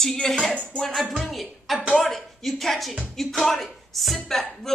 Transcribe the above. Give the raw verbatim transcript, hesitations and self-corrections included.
To your head when I bring it, I brought it, you catch it, you caught it. Sit back, relax.